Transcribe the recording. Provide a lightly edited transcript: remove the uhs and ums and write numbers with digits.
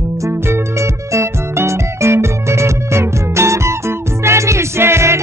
Stanishe.